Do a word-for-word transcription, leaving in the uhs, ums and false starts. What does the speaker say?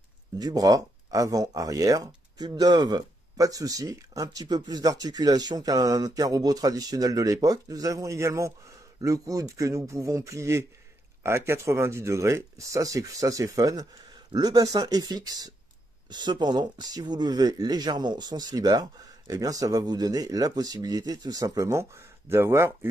du bras, avant, arrière. Pub Dove, pas de souci, un petit peu plus d'articulation qu'un qu'un robot traditionnel de l'époque. Nous avons également le coude que nous pouvons plier à quatre-vingt-dix degrés, ça c'est ça c'est fun. Le bassin est fixe, cependant, si vous levez légèrement son slibard, eh bien ça va vous donner la possibilité tout simplement d'avoir